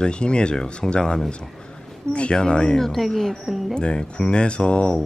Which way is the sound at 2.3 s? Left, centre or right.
Left.